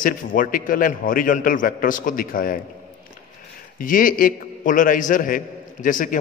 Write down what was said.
सिर्फ vertical and horizontal vectors को दिखाया है। ये एक पोलराइजर है, जैसे कि